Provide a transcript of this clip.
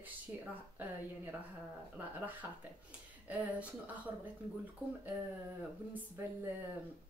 الشيء راه يعني راه خاطئ. شنو آخر بغيت نقول لكم بالنسبة؟